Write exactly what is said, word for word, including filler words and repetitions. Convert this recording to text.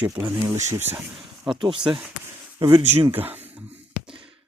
Щеплений лишився. А то все вірджинка.